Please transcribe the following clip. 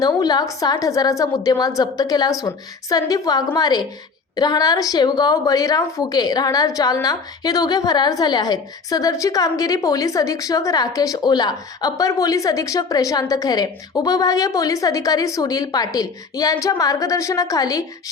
9,60,000चा मुद्देमाल जप्त केला असून संदीप वाघमारे राहणार शेवगाव, बळीराम फुके राहणार जालना हे दोघे फरार झाले आहेत. सदरची कामगिरी पोलीस अधीक्षक राकेश ओला, अपर पोलीस अधीक्षक प्रशांत खैरे, उपविभागीय पोलीस अधिकारी सुनील पाटील यांच्या मार्गदर्शनाखाली.